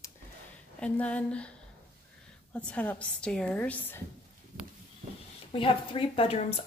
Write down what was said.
And then let's head upstairs. We have 3 bedrooms.